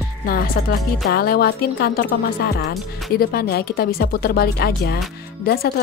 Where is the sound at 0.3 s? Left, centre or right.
Left.